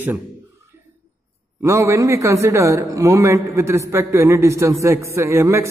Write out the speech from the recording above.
Now when we consider moment with respect to any distance x, mx.